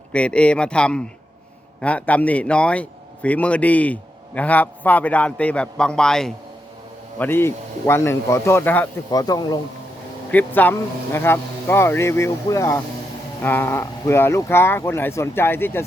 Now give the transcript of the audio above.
เกรด A มาทำ นะตำหนิน้อยฝีมือดีนะครับฝ้าเพดานตีแบบบางใบ วันนี้อีกวันหนึ่งขอโทษนะครับที่ขอต้องลง คลิปซ้ำนะครับ ก็รีวิวเพื่อ เผื่อลูกค้าคนไหนสนใจที่จะ